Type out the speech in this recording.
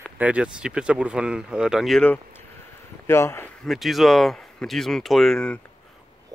Er hat jetzt die Pizzabude von Daniele. Ja, mit diesem tollen